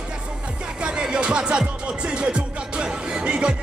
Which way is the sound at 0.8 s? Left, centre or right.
Right.